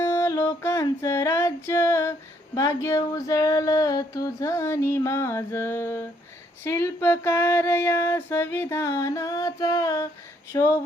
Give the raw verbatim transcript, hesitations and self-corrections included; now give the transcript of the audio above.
लोकांचं राज्य, भाग्य उजळलं तुझं नि माझं. शिल्पकार या संविधानाचा शोभ.